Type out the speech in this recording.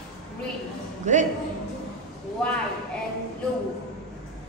Green. Good. White and blue.